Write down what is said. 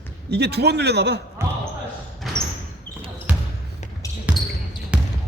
이게 두 번 눌렸나봐.